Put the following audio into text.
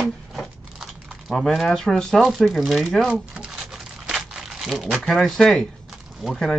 My man asked for a Celtic, and there you go. What can I say? What can I